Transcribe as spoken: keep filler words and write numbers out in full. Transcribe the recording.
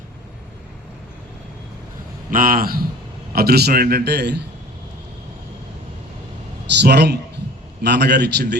నా అదృష్టం ఏంటంటే స్వరం నాన్నగారు ఇచ్చింది.